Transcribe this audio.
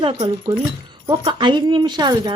కలుపుకొని ఒక 5 నిమిషాల.